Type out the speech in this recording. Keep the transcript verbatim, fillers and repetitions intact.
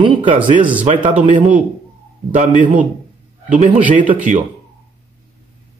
Nunca, às vezes, vai estar do mesmo, da mesmo, do mesmo jeito aqui, ó.